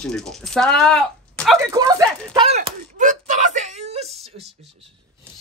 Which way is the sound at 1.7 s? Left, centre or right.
Centre.